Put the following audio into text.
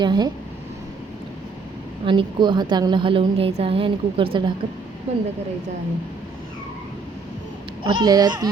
आहे आणि चांगलं हलवून घ्यायचं आहे आणि कुकरचं झाकण बंद करायचं आहे. आपल्याला.